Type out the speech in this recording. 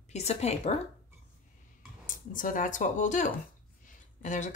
piece of paper. And so that's what we'll do. And there's a